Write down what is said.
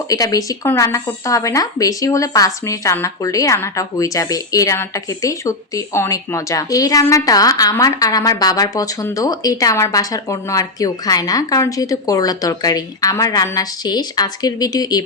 এটা বেশিক্ষণ রান্না করতে হবে না, বেশি হলে 5 মিনিট রান্না করলেই রান্নাটা হয়ে যাবে। এই রান্নাটা খেতে সত্যি অনেক মজা। এই রান্নাটা আমার আর আমার বাবার পছন্দ। এটা আমার বাসার অন্য আর কেউ খায় না, কারণ যেহেতু করলা তরকারি। আমার রান্না শেষ। আজকের ভিডিও এই।